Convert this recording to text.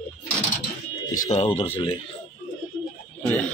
इसका उधर से ले।